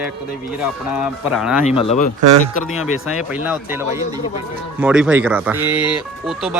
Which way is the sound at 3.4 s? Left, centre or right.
Centre.